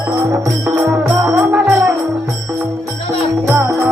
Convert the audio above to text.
Krishna.